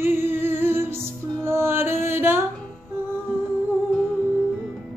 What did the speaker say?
Flutter down.